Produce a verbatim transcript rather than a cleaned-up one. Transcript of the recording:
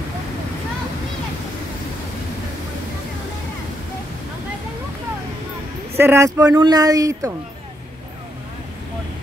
Se raspó en un ladito.